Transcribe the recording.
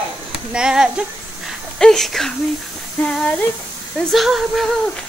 Magic is coming. Magic is all broke.